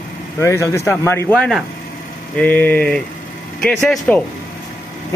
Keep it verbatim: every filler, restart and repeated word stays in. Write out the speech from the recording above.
Entonces, ¿dónde está? Marihuana. Eh, ¿Qué es esto?